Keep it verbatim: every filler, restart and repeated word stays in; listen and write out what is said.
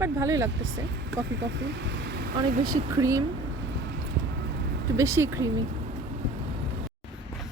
But ভালোই লাগতেছে। Coffee coffee অনেক বেশি ক্রিম, একটু বেশি ক্রিমি।